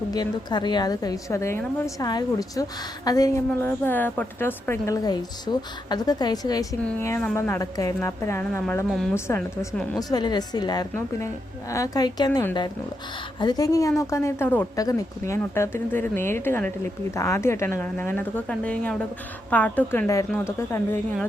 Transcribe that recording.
എന്തോ കറി അത് കഴിച്ചു. അത് കഴിഞ്ഞ് നമ്മളൊരു ചായ കുടിച്ചു. അത് കഴിഞ്ഞ് നമ്മൾ പൊട്ടറ്റോ സ്പ്രിങ്കിൾ കഴിച്ചു. അതൊക്കെ കഴിച്ച് കഴിച്ച് ഇങ്ങനെ നമ്മൾ നടക്കായിരുന്നു. അപ്പോഴാണ് നമ്മൾ മൊമോസ് കണ്ടത്. പക്ഷേ മൊമോസ് വലിയ രസമില്ലായിരുന്നു, പിന്നെ കഴിക്കാനേ ഉണ്ടായിരുന്നുള്ളൂ. അത് കഴിഞ്ഞ് ഞാൻ നോക്കാൻ നേരത്തെ അവിടെ ഒട്ടകം നിൽക്കുന്നു. ഞാൻ ഒട്ടകത്തിന് ഇതുവരെ നേരിട്ട് കണ്ടിട്ടില്ല, ഇപ്പോൾ ഇത് ആദ്യമായിട്ടാണ് കാണുന്നത്. അങ്ങനെ അതൊക്കെ കണ്ടു കഴിഞ്ഞാൽ അവിടെ പാട്ടൊക്കെ ഉണ്ടായിരുന്നു. അതൊക്കെ കണ്ടു കഴിഞ്ഞ് ഞങ്ങൾ.